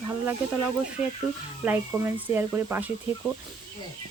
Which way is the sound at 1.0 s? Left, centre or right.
Left.